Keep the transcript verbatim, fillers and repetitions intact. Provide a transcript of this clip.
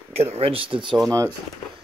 Get it registered so I know it's